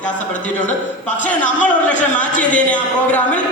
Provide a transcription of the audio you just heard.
വ്യത്യാസപ്പെടുത്തിയിട്ടുണ്ട്. പക്ഷേ നമ്മൾ 1 ലക്ഷം മാച്ച് ചെയ്തതിനെ ആ പ്രോഗ്രാമിൽ.